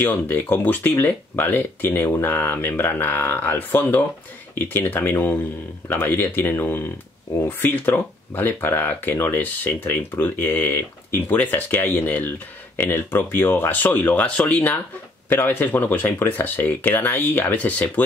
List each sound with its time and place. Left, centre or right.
0.0 s speech: left